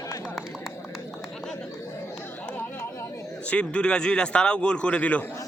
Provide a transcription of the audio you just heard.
Shiva Durga jewellers তারাও গোল করে দিল।